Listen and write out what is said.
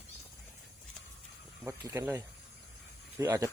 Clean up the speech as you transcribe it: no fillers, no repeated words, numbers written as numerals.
บ่ติดกันเลย หรืออาจจะ